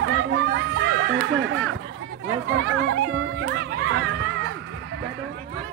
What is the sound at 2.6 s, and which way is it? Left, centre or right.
Crowd, right.